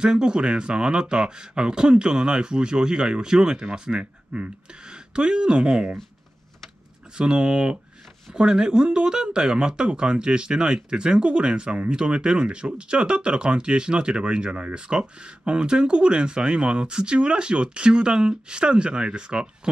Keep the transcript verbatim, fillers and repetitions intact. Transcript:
全国連さん、あなた、あの、根拠のない風評被害を広めてますね。うん。というのも、その、これね、運動団体は全く関係してないって全国連さんを認めてるんでしょ？じゃあ、だったら関係しなければいいんじゃないですか？あの、全国連さん、今、あの、土浦市を糾弾したんじゃないですか？こ